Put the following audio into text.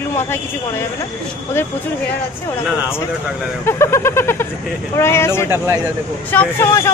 মাথায় কিছু করা যাবে না, ওদের প্রচুর হেয়ার আছে, ওরা করছে। ওরা হেয়ার সব সময়।